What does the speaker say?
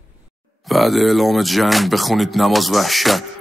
بعد اعلام جنگ بخونید نماز وحشت.